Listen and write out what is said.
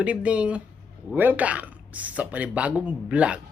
Good evening! Welcome sa panibagong vlog.